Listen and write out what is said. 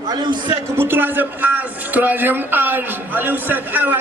Aliou Seck bu troisième âge. Troisième âge. Aliou Seck ay waay.